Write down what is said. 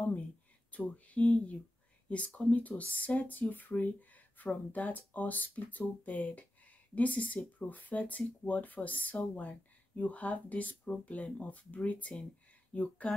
Coming to heal you. He's coming to set you free from that hospital bed. This is a prophetic word for someone. You have this problem of breathing. You can't.